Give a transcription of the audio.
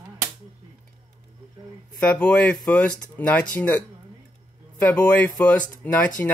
February 1st, 19. February 1st, 19.